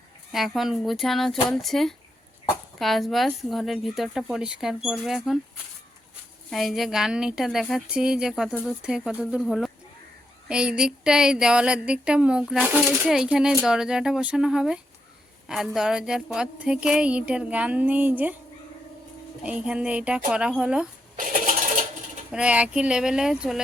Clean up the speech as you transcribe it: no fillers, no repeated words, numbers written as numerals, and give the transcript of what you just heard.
এখন গুছানো চলছে কাজ বাজ, ঘরের ভিতরটা পরিষ্কার করবে এখন। এই যে গান্নিটা দেখাচ্ছি যে কত দূর থেকে কত দূর হলো। এই দিকটা, এই দেওয়ালের দিকটা মুখ রাখা হয়েছে, এইখানে দরজাটা বসানো হবে। আর দরজার পর থেকে ইটের গান নেই যে এইখান দিয়ে এটা করা হলো, পুরো একই লেভেলে চলে।